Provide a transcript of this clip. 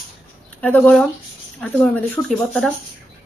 এত গরম, এত গরম, শুটকি ভর্তাটা।